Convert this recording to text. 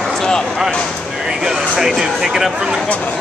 What's up? All right, there you go. That's how you do it. Pick it up from the corner.